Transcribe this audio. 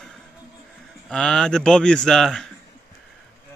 Ah, der Bobby ist da.